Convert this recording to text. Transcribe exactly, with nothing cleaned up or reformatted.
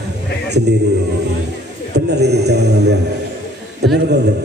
Sendiri. Benar ini jangan sampean. Benar apa enggak?